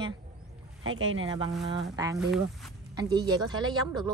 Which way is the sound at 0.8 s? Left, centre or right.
Right.